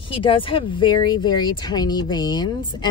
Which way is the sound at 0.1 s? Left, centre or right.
Centre.